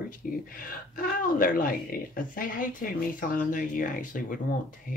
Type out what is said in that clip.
You. Oh, they're like, say hey to me so I know you actually would want to.